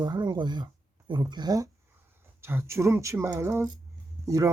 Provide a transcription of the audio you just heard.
하는 거예요. 이렇게. 자, 주름치마는 이런.